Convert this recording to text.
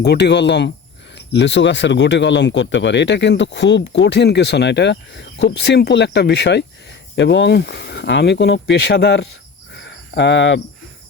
গুটি কলম, লিচু গাছের গুটি কলম করতে পারি। এটা কিন্তু খুব কঠিন কিছু না, এটা খুব সিম্পল একটা বিষয়। এবং আমি কোনো পেশাদার